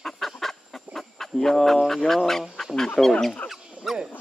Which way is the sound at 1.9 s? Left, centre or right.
Centre.